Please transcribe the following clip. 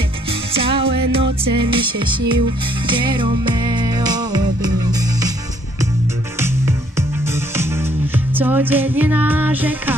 Całe noce mi się śnił, gdzie Romeo był. Codziennie narzekał.